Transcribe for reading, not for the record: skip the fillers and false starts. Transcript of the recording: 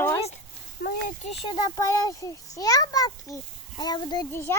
Может, ты сюда положишь яблоки, а я буду держать.